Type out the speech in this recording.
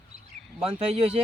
બંધ થઈ ગયો છે.